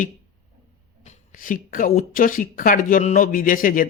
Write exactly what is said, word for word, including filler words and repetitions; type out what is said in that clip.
শিক্ষা উচ্চশিক্ষার জন্য বিদেশে যেতে।